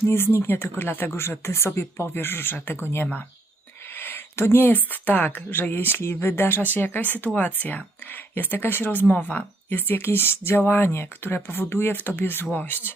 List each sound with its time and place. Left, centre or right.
0.0 s speech: left
1.1 s speech: left
6.7 s speech: left